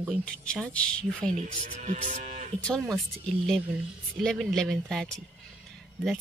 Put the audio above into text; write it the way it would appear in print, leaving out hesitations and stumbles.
Going to church, you find it's almost 11. It's 11, 11:30. That's